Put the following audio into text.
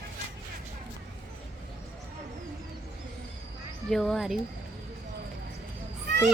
જો આર્યું.